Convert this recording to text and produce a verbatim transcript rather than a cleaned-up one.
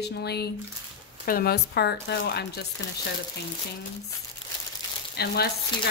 Occasionally, for the most part though, I'm just gonna show the paintings. Unless you guys